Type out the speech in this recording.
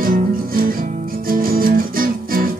(no speech)